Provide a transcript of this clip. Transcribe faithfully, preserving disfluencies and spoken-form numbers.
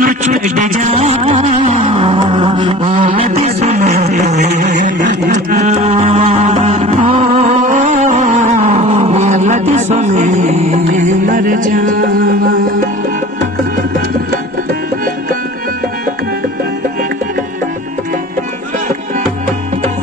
छड़ जावां, अल्लाह दी सौं मैं मर जावां। अल्लाह दी सौं मैं मर जावां।